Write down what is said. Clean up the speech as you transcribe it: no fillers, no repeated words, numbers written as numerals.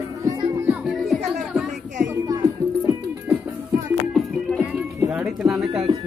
गाड़ी चलाने का।